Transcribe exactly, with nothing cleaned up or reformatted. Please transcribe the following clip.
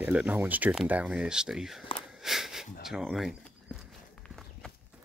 Yeah, look, no one's driven down here, Steve. No. Do you know what I mean?